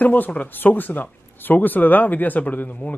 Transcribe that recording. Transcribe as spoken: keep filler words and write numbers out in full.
திரும்பவும் சொல்கிறேன், சொகுசு தான், சொகுசுல தான் வித்தியாசப்படுது இந்த மூணு.